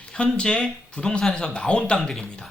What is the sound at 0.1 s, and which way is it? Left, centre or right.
Speech, centre.